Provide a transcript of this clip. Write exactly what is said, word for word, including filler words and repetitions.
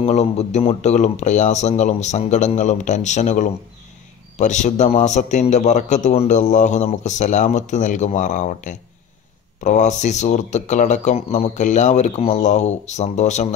ബുദ്ധിമുട്ടുകളും പ്രയാസങ്ങളും സങ്കടങ്ങളും ടെൻഷനുകളും പരിശുദ്ധ മാസത്തിന്റെ ബറക്കത്ത് കൊണ്ട് അള്ളാഹു നമുക്ക് സലാമത്ത് നൽകുമാറാവട്ടെ. പ്രവാസി സുഹൃത്തുക്കളടക്കം നമുക്കെല്ലാവർക്കും അള്ളാഹു സന്തോഷം.